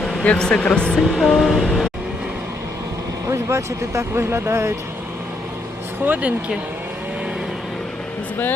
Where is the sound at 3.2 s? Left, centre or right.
Right.